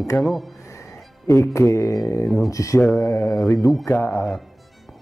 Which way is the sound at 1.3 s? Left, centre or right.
Left.